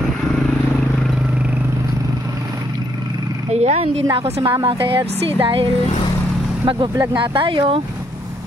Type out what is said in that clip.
Ayan, hindi na ako sumama kay RC dahil magbablog nga tayo.